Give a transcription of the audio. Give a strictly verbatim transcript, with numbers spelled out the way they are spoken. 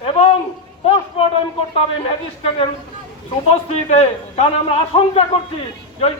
এবং পোস্টমর্টম করতে হবে ম্যাজিস্ট্রেটের উপস্থিতিতে, কারণ আমরা আশঙ্কা করছি যে ওই।